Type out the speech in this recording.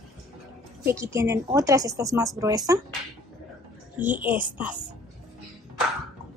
Y aquí tienen otras, esta es más gruesa. Y estas.